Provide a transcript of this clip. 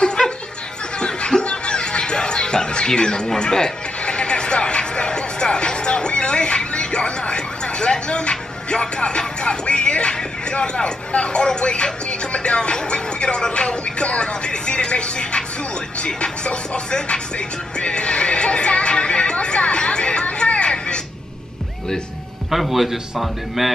Trying to ski in the warm back. Stop, stop, stop. We lit, y'all not. Platinum, y'all cop. We in, y'all out. All the way up, we ain't coming down. We get all the love when we come around. See the nation, too legit. So saucy, stay drippin'. Can't stop, won't stop, I'm her. Listen. Her voice just sounded mad.